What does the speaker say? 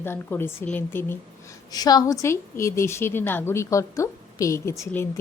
করেছিলেন তিনি। সহজেই এ দেশের নাগরিকত্ব পেয়ে গেছিলেন।